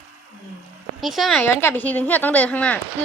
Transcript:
นี่เครื่องหมายย้อนกลับอีกทีนึงที่เราต้องเดินข้างหน้า